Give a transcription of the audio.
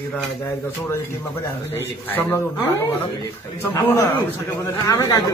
गायन गर्छौँ र यो टिममा पनि हामीले संलग्न हुनु पाएको भएर सम्पूर्ण।